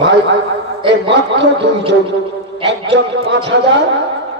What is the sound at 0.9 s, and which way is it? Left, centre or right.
Speech, right.